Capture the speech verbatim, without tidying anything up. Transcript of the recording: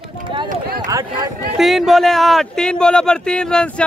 तीन बॉले आठ, तीन बॉलों पर तीन रन।